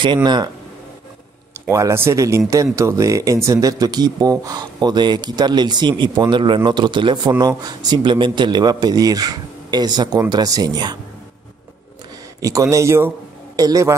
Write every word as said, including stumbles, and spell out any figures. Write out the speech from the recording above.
Ajena o al hacer el intento de encender tu equipo o de quitarle el SIM y ponerlo en otro teléfono, simplemente le va a pedir esa contraseña. Y con ello eleva.